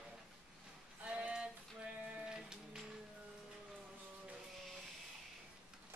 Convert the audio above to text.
It's where you.